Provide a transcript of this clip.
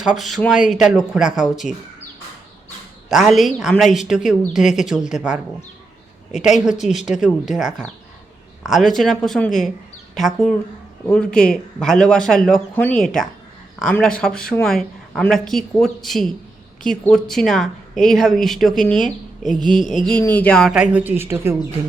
সব সময় এটা লক্ষ্য রাখা উচিত, তাহলেই আমরা ইষ্টকে ঊর্ধ্বে রেখে চলতে পারবো। এটাই হচ্ছে ইষ্টকে ঊর্ধ্বে রাখা। আলোচনা প্রসঙ্গে ঠাকুরকে ভালোবাসার লক্ষণই এটা। আমরা সবসময় আমরা কী করছি কী করছি না, এইভাবে ইষ্টকে নিয়ে এগিয়ে নিয়ে যাওয়াটাই হচ্ছে ইষ্টকে ঊর্ধ্বে।